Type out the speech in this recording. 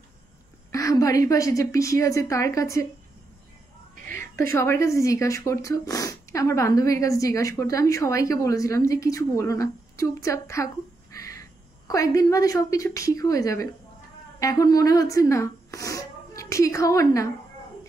বাড়ির পাশে যে পিসি আছে তার কাছে, তো সবার কাছে জিজ্ঞাসা করছো, আমার বান্ধবীর কাছে জিজ্ঞাসা করছো। আমি সবাইকে বলেছিলাম যে কিছু বলো না, চুপচাপ থাকো, কয়েকদিন বাদে সব কিছু ঠিক হয়ে যাবে। এখন মনে হচ্ছে না, ঠিক হওয়ার না।